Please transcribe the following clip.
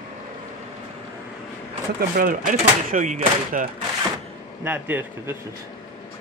Hook Up Brother. I just wanted to show you guys, not this, because this is.